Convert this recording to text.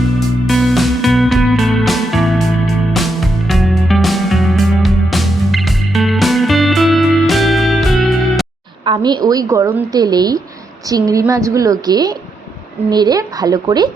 আমি ওই গরম তেলেই চিংড়ি মাছগুলোকে নেড়ে ভালো করে।